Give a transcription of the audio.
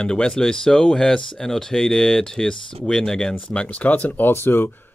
And Wesley So has annotated his win against Magnus Carlsen, also